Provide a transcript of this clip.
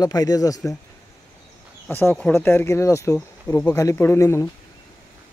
फायद्याचं असतं. असा खोडा तयार केलेला असतो रोपं खाली पडू नये म्हणून.